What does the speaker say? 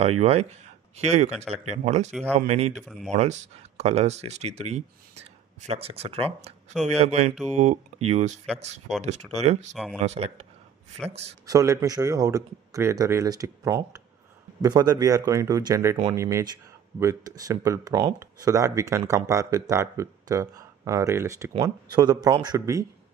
UI. Here you can select your models. You have many different models, colors, ST3, Flux, etc. So we are going to use Flux for this tutorial. So I'm going to select Flux. So let me show you how to create a realistic prompt. Before that, we are going to generate one image with simple prompt so that we can compare with that with the realistic one. So the prompt should be